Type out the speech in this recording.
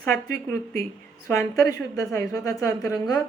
सात्विक वृत्ती, स्वांतर शुद्ध असावी, स्वतःचं अंतरंग.